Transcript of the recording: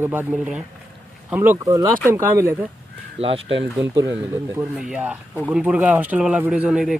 के बाद मिल रहे हैं। हम लोग लास्ट टाइम कहाँ मिले थे? लास्ट टाइम गुनपुर में मिले थे। गुनपुर में, या वो गुनपुर का हॉस्टल वाला वीडियो जो नहीं।